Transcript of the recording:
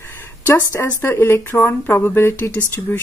Just as the electron probability distribution